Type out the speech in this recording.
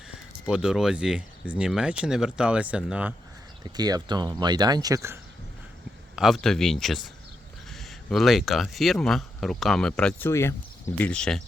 По дорозі з Німеччини верталися на такий автомайданчик Автовінчес. Велика фірма, руками працює більше.